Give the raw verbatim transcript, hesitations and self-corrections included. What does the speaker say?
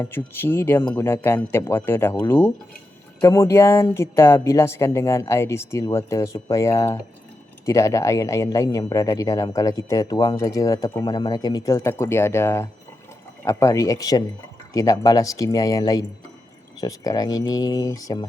Cuci dia menggunakan tap water dahulu. Kemudian kita bilaskan dengan air distilled water supaya tidak ada ion-ion lain yang berada di dalam. Kalau kita tuang saja ataupun mana-mana chemical, takut dia ada apa reaction, tindak balas kimia yang lain. So sekarang ini saya.